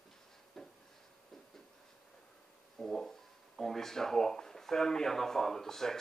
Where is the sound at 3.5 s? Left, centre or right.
Centre.